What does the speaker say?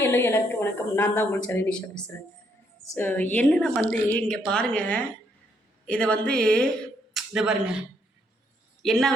Hello, எல்லாருக்கும் வணக்கம். நான் தான் உங்கள் சரணிஷா பேசுகிறேன். ஸோ என்னென்னா வந்து இங்கே பாருங்கள், இதை வந்து இதை பாருங்கள், என்ன.